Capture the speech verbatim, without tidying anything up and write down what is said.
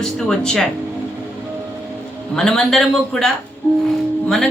వచ్చాడు. మనమందరము కూడా మన.